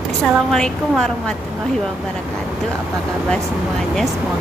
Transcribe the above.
Assalamualaikum warahmatullahi wabarakatuh. Apa kabar semuanya? Semoga